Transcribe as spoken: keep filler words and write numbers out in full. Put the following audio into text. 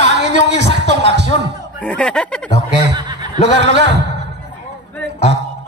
Ang inyong insaktong aksyon. Okay. Lugar, lugar. Ah.